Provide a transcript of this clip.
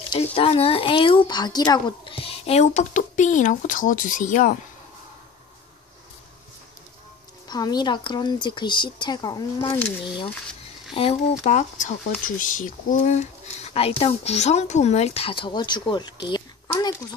일단은 애호박 토핑이라고 적어주세요. 밤이라 그런지 글씨체가 엉망이네요. 애호박 적어주시고, 일단 구성품을 다 적어주고 올게요. 안에 구성.